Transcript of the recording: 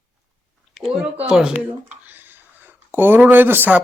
કોરો ઉપર. પેલો. કોરોના એ તો સાપ.